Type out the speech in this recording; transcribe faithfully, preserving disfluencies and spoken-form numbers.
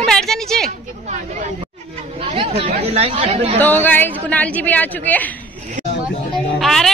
बैठ जा नीचे। तो गाइस कुणाल जी भी आ चुके हैं। आ रहे।